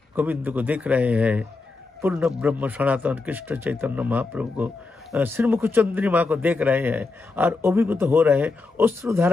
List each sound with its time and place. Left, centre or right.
0.1 s a man's voice: centre